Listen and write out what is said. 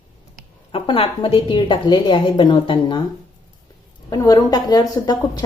आपण आतमध्ये तीळ टाकलेले आहेत बनवताना, पण वरून टाकल्यावर सुद्धा खूप छान.